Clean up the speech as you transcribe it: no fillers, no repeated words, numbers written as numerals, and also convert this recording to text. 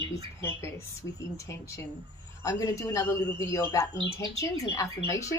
With purpose, with intention. I'm going to do another little video about intentions and affirmations.